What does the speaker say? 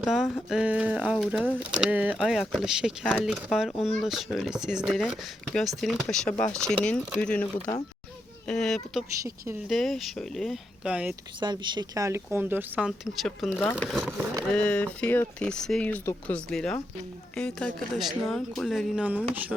Da Aura ayaklı şekerlik var. Onu da şöyle sizlere göstereyim. Paşabahçe'nin ürünü bu da. Bu da bu şekilde şöyle gayet güzel bir şekerlik, 14 santim çapında. Fiyatı ise 109 lira. Evet arkadaşlar, Colarina'nın şöyle